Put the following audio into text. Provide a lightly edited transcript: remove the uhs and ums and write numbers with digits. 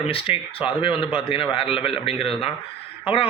Mistake. So அதுவே வந்து பார்த்தீங்கன்னா வேறு லெவல் அப்படிங்கிறது தான். அப்புறம்.